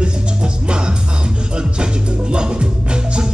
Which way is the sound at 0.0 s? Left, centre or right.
Right.